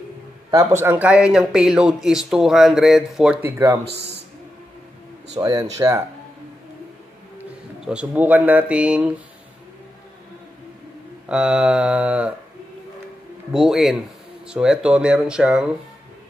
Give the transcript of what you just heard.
Tapos, ang kaya niyang payload is 240 grams. So, ayan siya. So, subukan nating buuin. So, eto, meron siyang